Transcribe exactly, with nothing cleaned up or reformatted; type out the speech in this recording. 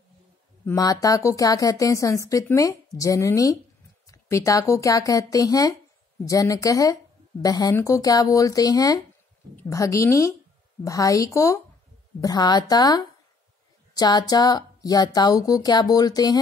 माता को क्या कहते हैं संस्कृत में? जननी। पिता को क्या कहते हैं? जनकः। बहन को क्या बोलते हैं? भगिनी। भाई को भ्राता। चाचा या ताऊ को क्या बोलते हैं?